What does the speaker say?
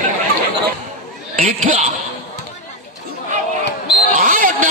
Eka. Out.